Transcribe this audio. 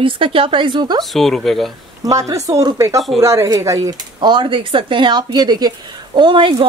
इसका क्या प्राइस होगा? 100 रुपए का, मात्र 100 रुपए का पूरा रहेगा ये। और देख सकते हैं आप, ये देखिए, ओ my.